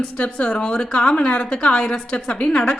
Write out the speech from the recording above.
Steps வரும். ஒரு 1/4 மணி நேரத்துக்கு 1000 ஸ்டெப்ஸ் அப்படின்னு நடக்க.